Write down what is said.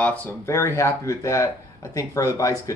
So I'm very happy with that. I think Further Bikes could